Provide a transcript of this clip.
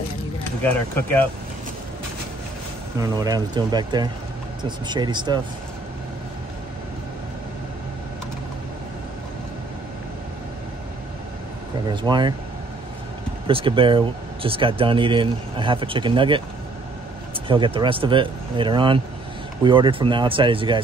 We got our cookout. I don't know what Adam's doing back there. Doing some shady stuff. Grabbing his wire. Brisket Bear just got done eating a half a chicken nugget. He'll get the rest of it later on. We ordered from the outside, as you guys